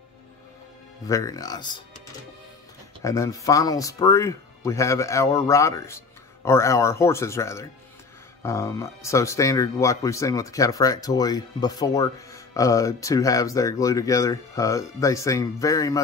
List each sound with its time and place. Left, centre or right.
1.0 s speech: centre
3.0 s speech: centre